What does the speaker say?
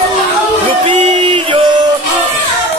Lupillo.